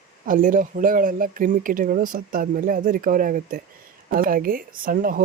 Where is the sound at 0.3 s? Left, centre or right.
Right.